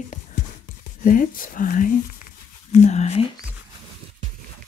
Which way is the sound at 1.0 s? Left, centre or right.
Left.